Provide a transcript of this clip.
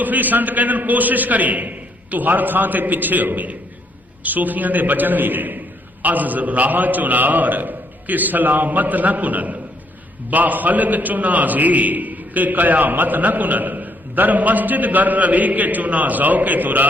صوفی سنت کہندے نیں، کوشش کریں توں ہر تھاں تے پچھے ہوویں۔ صوفیاں دے بچن وی نیں، از راہ چنار کہ سلامت نہ کند، با خلق چو نازی کہ قیامت نہ کند، در مسجد گر روی کہ چنا ذوق ترا۔